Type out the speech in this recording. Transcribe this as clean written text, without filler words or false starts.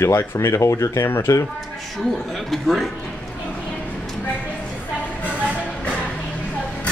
You like for me to hold your camera too? Sure, that'd be great. Breakfast is 7 to 11.